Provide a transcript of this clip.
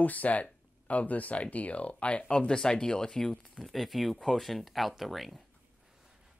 Coset of this ideal if you quotient out the ring.